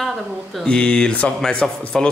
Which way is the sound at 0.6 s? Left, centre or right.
Centre.